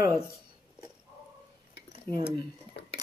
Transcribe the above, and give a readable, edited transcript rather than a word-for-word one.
Carrots. Yan.